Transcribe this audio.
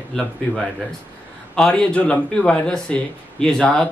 Lumpy virus. और ये जो लंपी वायरस है ये ज़्यादा।